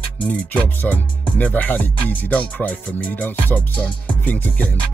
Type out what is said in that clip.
New job, son. Never had it easy. Don't cry for me, don't sob, son. Things are getting